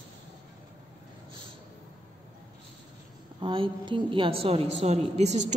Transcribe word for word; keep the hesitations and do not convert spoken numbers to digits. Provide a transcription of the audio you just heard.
I think, yeah, sorry, sorry, this is